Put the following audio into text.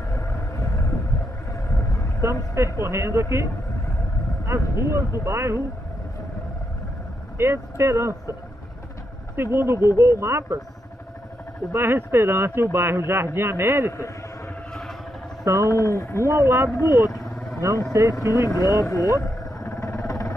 Estamos percorrendo aqui as ruas do bairro Esperança. Segundo o Google Mapas, o bairro Esperança e o bairro Jardim América são um ao lado do outro. Não sei se um engloba o outro.